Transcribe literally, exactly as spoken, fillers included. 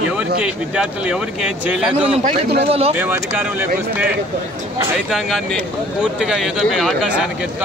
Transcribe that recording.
ఎవరికి విద్యార్థులు ఎవరికి ఏం చేయలేదు. మేము అధికారం లేకొస్తే రైతాంగాన్ని పూర్తిగా ఏదో మేము ఆకాశానికి ఎత్తుతాం.